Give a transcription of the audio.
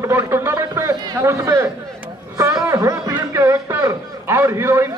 Football tournament में, उसमें सारे हो फिल्म के एक्टर और हीरोइन।